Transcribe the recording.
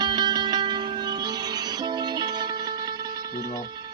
Kurwa.